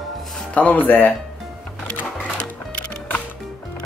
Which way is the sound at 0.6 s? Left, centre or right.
Left.